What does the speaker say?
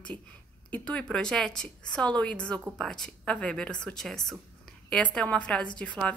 I tuoi progetti, solo i disoccupati avrebbero successo. Esta é uma frase de Flávio.